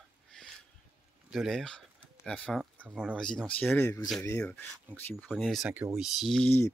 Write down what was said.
De l'air, la fin, avant le résidentiel, et vous avez, donc si vous prenez 5 euros ici, et